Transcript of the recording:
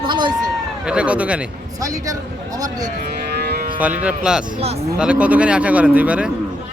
ভালো হয়েছে। এটা কতখানি? 6 লিটার ওভার দিয়ে দিয়েছে। 6 litre plus. Plus. তাহলে কতখানি আশা করেন দুইবারে?